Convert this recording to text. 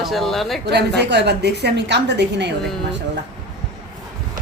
মাশাআল্লাহ, অনেক ওরে আমি যে কয়বার দেখছি আমি কান্দতে দেখি নাই ওরে, মাশাআল্লাহ।